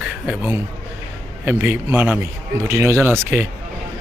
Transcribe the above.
এবং এমভি মানামি দুটি নৌযান আজকে।